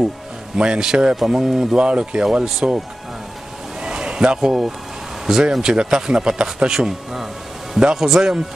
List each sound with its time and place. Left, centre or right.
0.6 s a man's voice: centre
1.8 s a man's voice: centre
3.8 s a sound: centre
5.2 s speech: centre